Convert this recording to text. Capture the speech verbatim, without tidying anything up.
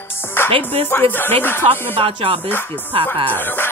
They biscuits, they be talking about y'all biscuits, Popeyes.